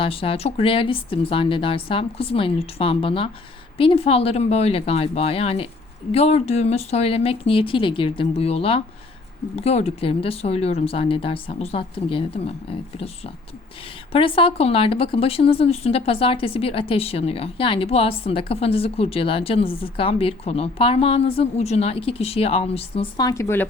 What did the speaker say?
Arkadaşlar çok realistim zannedersem. Kızmayın lütfen bana. Benim fallarım böyle galiba. Yani gördüğümü söylemek niyetiyle girdim bu yola. Gördüklerimi de söylüyorum zannedersem. Uzattım gene, değil mi? Evet, biraz uzattım. Parasal konularda bakın başınızın üstünde pazartesi bir ateş yanıyor. Yani bu aslında kafanızı kurcalayan, canınızı sıkan bir konu. Parmağınızın ucuna iki kişiyi almışsınız. Sanki böyle